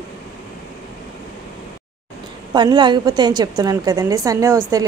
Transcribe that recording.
పనులు ఆగిపోతాయని చెప్తున్నాను కదండి. సండే వస్తే.